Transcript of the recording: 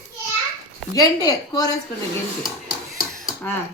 గెంటి కూరేసుకున్న గెంటి.